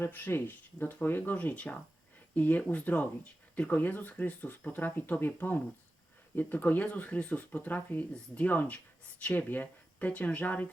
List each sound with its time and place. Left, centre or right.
0.0 s speech: left